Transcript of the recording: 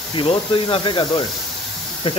Piloto e navegador.